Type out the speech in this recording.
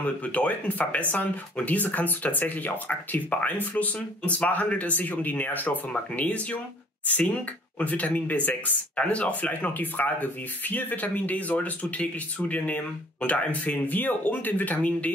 Bedeutend verbessern und diese kannst du tatsächlich auch aktiv beeinflussen. Und zwar handelt es sich um die Nährstoffe Magnesium, Zink und Vitamin B6. Dann ist auch vielleicht noch die Frage, wie viel Vitamin D solltest du täglich zu dir nehmen? Und da empfehlen wir, um den Vitamin D